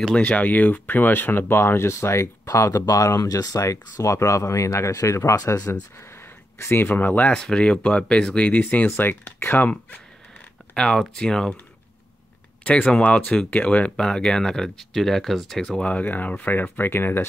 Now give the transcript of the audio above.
Ling Xiaoyu pretty much from the bottom, just like pop the bottom, just like swap it off. I mean, I'm not gonna show you the process since seen from my last video, but basically these things like come out, you know, takes a while to get with, but again, I'm not gonna do that because it takes a while and I'm afraid of breaking it.